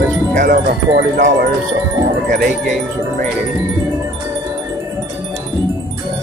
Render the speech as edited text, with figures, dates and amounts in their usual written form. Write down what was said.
We got over $40 so far. We got 8 games remaining.